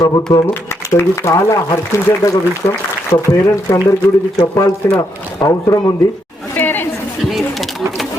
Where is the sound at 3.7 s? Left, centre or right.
Left.